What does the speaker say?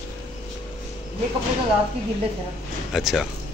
ये कपड़े तो रात के गीले थे ना। अच्छा।